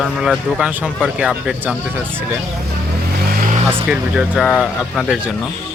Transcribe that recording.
মেলার দোকান সম্পর্কে আপডেট জানতে চাচ্ছিলেন, আজকের ভিডিওটা আপনাদের জন্য।